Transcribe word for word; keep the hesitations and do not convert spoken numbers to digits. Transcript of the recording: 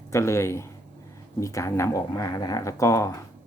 ก็เลย มีการนำออกมานะฮะแล้วก็